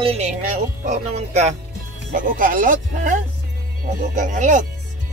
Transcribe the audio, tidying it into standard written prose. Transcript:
Lili, na upaw naman ka. Bago ka alot, ha? Bago ka alot.